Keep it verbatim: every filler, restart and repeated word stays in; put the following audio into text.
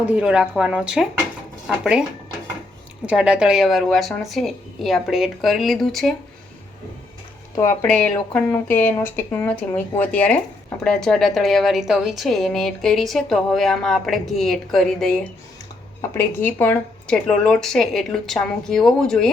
ધીરો રાખવાનો છે. આપણે જાડા તળિયાવાળું વાસણ છે એ આપણે એડ કરી લીધું છે. તો આપણે લોખંડનું કે નોનસ્ટિકનું નથી મૂક્યું અત્યારે. આપણે જાડા તળિયાવાળી તવી છે એને એડ કરી છે. તો હવે આમાં આપણે ઘી એડ કરી દઈએ. આપણે ઘી પણ જેટલો લોટ છે એટલું જ સામું ઘી હોવું જોઈએ.